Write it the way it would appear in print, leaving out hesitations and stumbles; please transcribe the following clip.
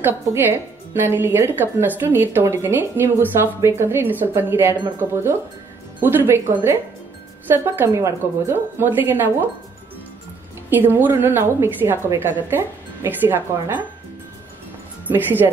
ಕಪ್ಗೆ ನಾನಿಲ್ಲಿ 2 ಕಪ್ನಷ್ಟು ನೀರು ತಗೊಂಡಿದ್ದೀನಿ. ನಿಮಗೂ ಸಾಫ್ಟ್ ಬೇಕಂದ್ರೆ ಇನ್ನು ಸ್ವಲ್ಪ ನೀರು ಆ್ಯಡ್ ಮಾಡ್ಕೋಬಹುದು, ಉದುರು ಬೇಕು ಅಂದ್ರೆ ಸ್ವಲ್ಪ ಕಮ್ಮಿ ಮಾಡ್ಕೋಬಹುದು. ಮೊದಲಿಗೆ ನಾವು ಇದು ಮೂರನ್ನು ನಾವು ಮಿಕ್ಸಿಗೆ ಹಾಕೋಬೇಕಾಗತ್ತೆ. ಮಿಕ್ಸಿಗೆ ಹಾಕೋಣ. Mixie jar.